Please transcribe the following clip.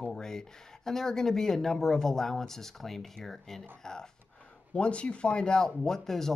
Rate, and there are going to be a number of allowances claimed here in F. Once you find out what those